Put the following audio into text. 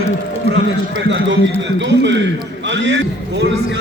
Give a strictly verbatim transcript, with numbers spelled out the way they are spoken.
Uprawiać pedagogiki dumy, a nie Polska.